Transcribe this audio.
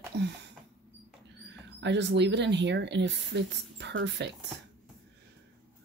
I just leave it in here and it fits perfect.